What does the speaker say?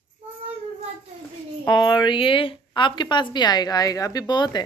और ये आपके पास भी आएगा, आएगा, अभी बहुत है।